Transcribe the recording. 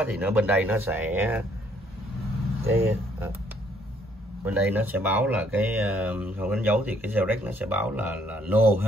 Thì nó bên đây nó sẽ bên đây nó sẽ báo là cái không đánh dấu thì cái jailbreak nó sẽ báo là no ha.